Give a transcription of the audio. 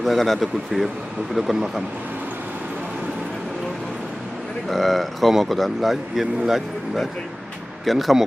Yaakaar naa dëkkul fii yëpp, bu fi dëkkoon ma xam. Xaw ma ko daan laaj, yéen laaj kenn xamu.